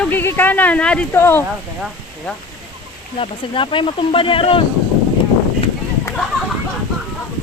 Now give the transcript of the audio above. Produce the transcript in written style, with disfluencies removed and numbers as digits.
Gigikanan, ah, dito oh. La, basig na pa yung matumba niya ron.